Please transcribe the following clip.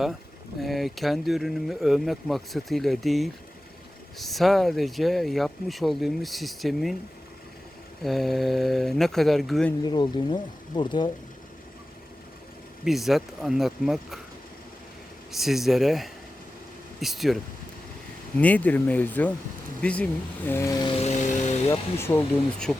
Kendi ürünümü övmek maksatıyla değil, sadece yapmış olduğumuz sistemin ne kadar güvenilir olduğunu burada bizzat anlatmak sizlere istiyorum. Nedir mevzu? Bizim yapmış olduğumuz çok